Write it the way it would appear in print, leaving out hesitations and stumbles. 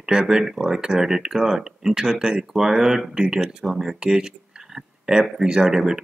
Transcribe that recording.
Debit or credit card. Enter the required details from your Cash App Visa debit.